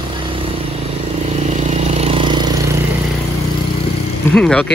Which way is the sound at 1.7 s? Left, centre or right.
Right.